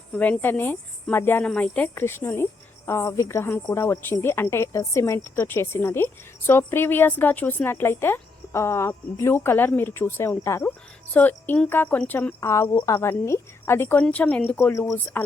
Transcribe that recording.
వెంటనే మధ్యాహ్నం అయితే కృష్ణుని విగ్రహం కూడా వచ్చింది, అంటే సిమెంట్తో చేసినది. సో ప్రీవియస్గా చూసినట్లయితే బ్లూ కలర్ మీరు చూసే ఉంటారు. సో ఇంకా కొంచెం ఆవు అవన్నీ అది కొంచెం ఎందుకో లూజ్.